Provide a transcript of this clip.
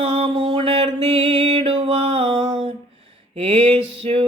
ഉണർന്നിടുവാൻ യേശു.